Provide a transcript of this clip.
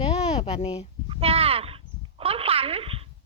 เด้อบัดนี้ จ้า คนฝัน